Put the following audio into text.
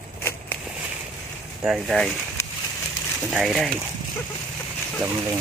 Đây đây. Đây đây. Lụm liền.